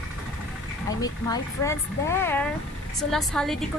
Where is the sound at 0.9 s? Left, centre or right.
Centre.